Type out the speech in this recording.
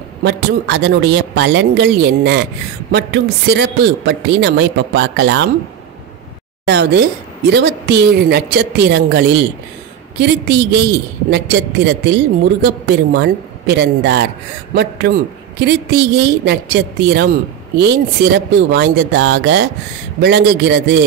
மற்றும் அதனுடைய பலன்கள் என்ன மற்றும் சிறப்பு பற்றி நம்ம இப்போ பார்க்கலாம். அதாவது 27 நட்சத்திரங்களில் கிருத்திகை நட்சத்திரத்தில் முருகப்பெருமான் பிறந்தார் மற்றும் கிருத்திகை நட்சத்திரம் ஏன் சிறப்பு வாய்ந்ததாக விளங்குகிறது?